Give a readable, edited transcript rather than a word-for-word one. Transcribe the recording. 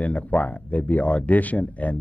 In the choir. They be auditioned and